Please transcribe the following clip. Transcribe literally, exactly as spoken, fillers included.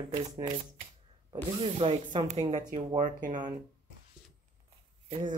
Business. But this is like something that you're working on. This is